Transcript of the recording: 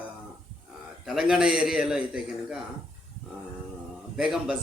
తెలంగాణ ఏరియాలో అయితే కనుక బేగం.